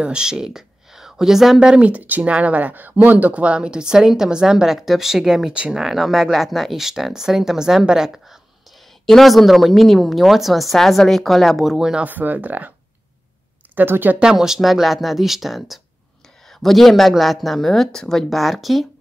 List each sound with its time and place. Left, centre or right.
0.0 s a woman's voice: centre
12.0 s speech: right
13.7 s speech: right
14.2 s a woman's voice: centre